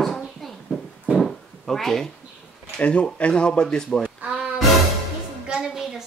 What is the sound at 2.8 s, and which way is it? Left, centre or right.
Speech, left.